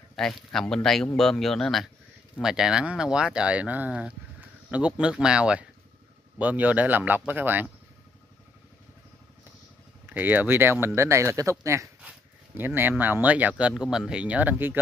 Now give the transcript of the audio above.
Đây, hầm bên đây cũng bơm vô nữa nè. Nhưng mà trời nắng nó quá trời, nó rút nước mau rồi. Bơm vô để làm lọc đó các bạn. Thì video mình đến đây là kết thúc nha. Những anh em nào mới vào kênh của mình thì nhớ đăng ký kênh.